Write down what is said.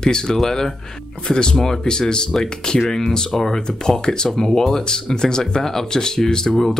Piece of the leather. For the smaller pieces like keyrings or the pockets of my wallets and things like that, I'll just use the wool.